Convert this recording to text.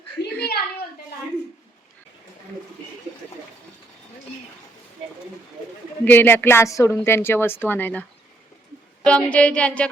गेल्या क्लास सोडून त्यांच्या वस्तू आणायला. म्हणजे ज्यांच्या.